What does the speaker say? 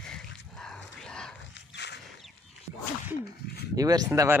Viewers இந்த.